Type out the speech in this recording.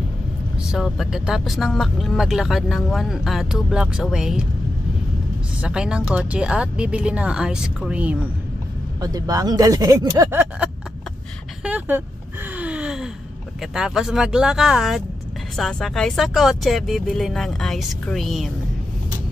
So, pagkatapos ng maglakad ng 2 blocks away, sasakay ng kotse at bibili ng ice cream. O, diba? Ang galing. Pagkatapos maglakad, sasakay sa kotse, bibili ng ice cream.